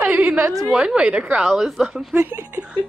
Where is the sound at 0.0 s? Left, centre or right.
Right.